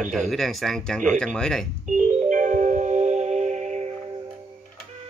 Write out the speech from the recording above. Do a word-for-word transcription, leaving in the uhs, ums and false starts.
Mình thử đang sang trang đổi trang mới đây.